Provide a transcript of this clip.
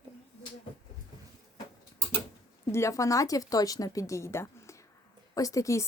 Для фанатів точно підійде. Ось такий.